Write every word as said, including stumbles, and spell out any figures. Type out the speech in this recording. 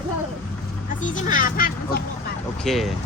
เอาสี่สิบห้าพันมันส่งลงไป โอเค.